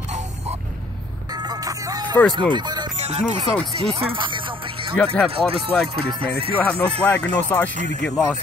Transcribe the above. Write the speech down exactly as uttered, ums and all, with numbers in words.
First move. This move is so exclusive. You have to have all the swag for this, man. If you don't have no swag or no sauce, you need to get lost.